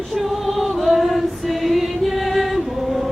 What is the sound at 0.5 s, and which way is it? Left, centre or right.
Music, centre.